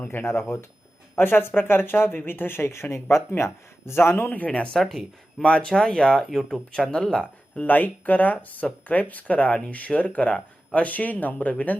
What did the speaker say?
घेणार आहोत. अशाच प्रकारच्या विविध शैक्षणिक बातम्या जाणून घेण्यासाठी माझ्या या यूट्यूब चॅनलला लाईक करा, सबस्क्राईब्स करा आणि शेअर करा अशी नम्र विनंती.